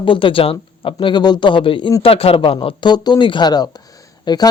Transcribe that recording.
বলতে চান, আপনাকে বলতে হবে ইনতা খারবান, অর্থ তুমি খারাপ। এখানে।